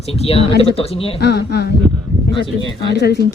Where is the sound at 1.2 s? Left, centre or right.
Left.